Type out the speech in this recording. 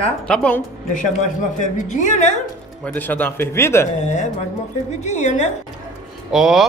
Tá bom. Deixa mais uma fervidinha, né? Vai deixar dar uma fervida? É, mais uma fervidinha, né? Ó,